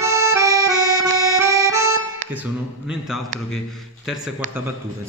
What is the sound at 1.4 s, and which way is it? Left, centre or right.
Accordion, centre.